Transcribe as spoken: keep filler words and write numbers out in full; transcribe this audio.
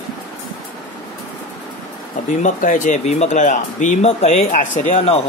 ભીમક કહે છે, ભીમક રાજા, ભીમ કહે આશ્ચર્ય ન.